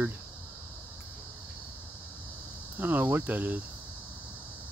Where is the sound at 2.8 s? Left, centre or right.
Right.